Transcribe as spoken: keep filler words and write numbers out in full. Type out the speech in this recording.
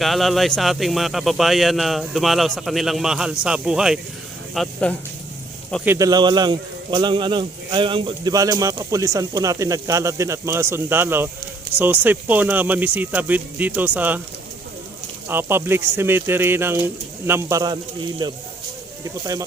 Nag-aalalay sa ating mga kababayan na dumalaw sa kanilang mahal sa buhay. At uh, okay, dalawa lang. Walang ano, ay, ang, di ba mga kapulisan po natin nagkalat din at mga sundalo. So safe po na mamisita dito sa uh, public cemetery ng Nambaran Ileb. Hindi po tayo.